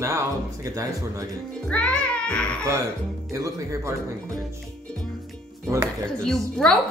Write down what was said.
Now it looks like a dinosaur nugget. But it looked like Harry Potter playing Quidditch. One of the characters. You broke